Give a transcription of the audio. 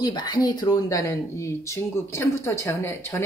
많이 들어온다는 이 중국 처음부터 전에.